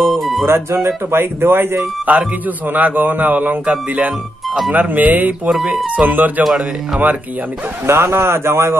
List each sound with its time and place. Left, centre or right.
0.0 s music: centre
1.1 s speech: right
2.0 s speech: right
4.7 s speech: right
6.4 s a man's voice: centre
7.8 s speech: right